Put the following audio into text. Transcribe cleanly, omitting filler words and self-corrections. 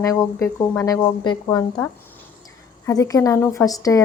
ಮನೆಗೆ ಹೋಗಬೇಕು, ಮನೆಗೆ ಹೋಗಬೇಕು ಅಂತ. ಅದಕ್ಕೆ ನಾನು ಫಸ್ಟೇ.